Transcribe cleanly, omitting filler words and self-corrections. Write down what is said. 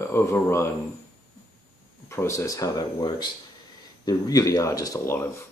Overrun process, how that works. There really are just a lot of